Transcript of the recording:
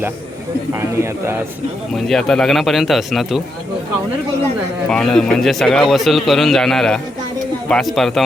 आणि आता म्हणजे आता लग्नापर्यंत ना तू? पाहुणे म्हणजे सगळा वसूल करून जाणारा पाच परता.